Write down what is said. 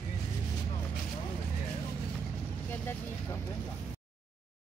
Ganda dito.